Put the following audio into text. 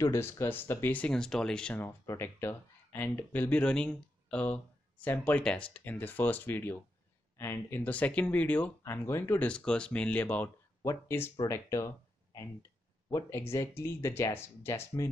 To discuss the basic installation of Protractor, and we'll be running a sample test in the first video. And in the second video, I'm going to discuss mainly about what is Protractor and what exactly the Jasmine